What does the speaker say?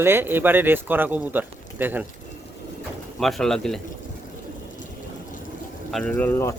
এবারে রেস করা কবুতর দেখেন, মাশাআল্লাহ দিলে। আর হলো।